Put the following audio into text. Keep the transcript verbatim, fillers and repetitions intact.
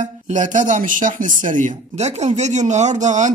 لا تدعم الشحن السريع. ده كان فيديو النهارده عن.